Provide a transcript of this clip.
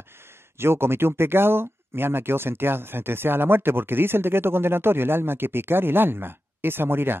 Yo cometí un pecado, mi alma quedó sentenciada a la muerte, porque dice el decreto condenatorio, el alma que pecare, el alma, esa morirá.